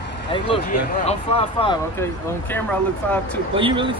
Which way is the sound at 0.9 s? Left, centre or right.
Left.